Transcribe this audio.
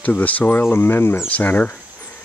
To the Soil Amendment Center.